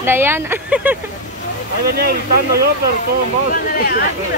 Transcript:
Dayana. Ahí venía gritando yo, pero todo modo.